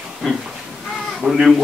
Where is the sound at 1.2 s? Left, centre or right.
Centre.